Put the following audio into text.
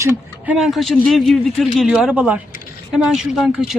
Hemen kaçın, dev gibi bir tır geliyor arabalar. Hemen şuradan kaçın.